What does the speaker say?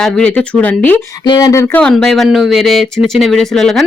ఆ వీడియో అయితే చూడండి. లేదంటే కనుక 1 by 1 వేరే చిన్న చిన్న వీడియోస్లలో కానీ.